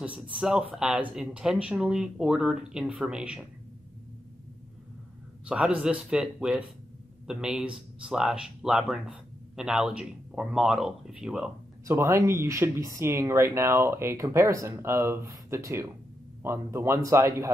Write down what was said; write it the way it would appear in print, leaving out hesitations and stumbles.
Itself as intentionally ordered information. So how does this fit with the maze slash labyrinth analogy, or model, if you will? So behind me, you should be seeing right now a comparison of the two. On the one side, you have